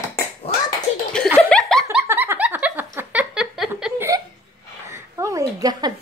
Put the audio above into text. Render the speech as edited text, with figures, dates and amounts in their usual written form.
Oh my God.